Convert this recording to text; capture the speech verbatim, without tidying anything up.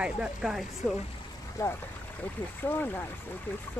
Like that, guys. So look, it is so nice. It is so.